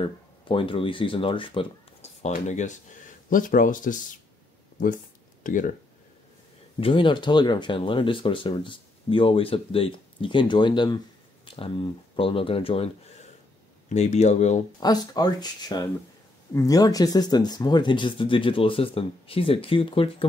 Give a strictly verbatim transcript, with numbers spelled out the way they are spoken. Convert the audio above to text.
Point releases in Arch, but it's fine, I guess. Let's browse this with together. Join our Telegram channel and our Discord server. Just be always up to date. You can join them. I'm probably not gonna join. Maybe I will. Ask Arch-chan. Arch assistant is more than just a digital assistant. She's a cute, quirky